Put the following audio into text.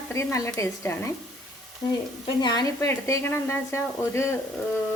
അത്രയും നല്ല ടേസ്റ്റാണ്. ഇപ്പം ഞാനിപ്പോൾ എടുത്തേക്കണ എന്താ വെച്ചാൽ ഒരു